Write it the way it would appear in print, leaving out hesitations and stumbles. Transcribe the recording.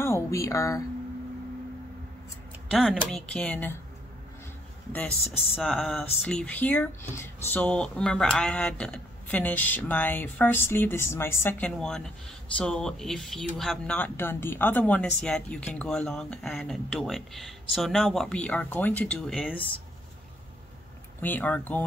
Now we are done making this sleeve here. So remember, I had finished my first sleeve. This is my second one. So if you have not done the other one as yet, you can go along and do it. So now what we are going to do is we are going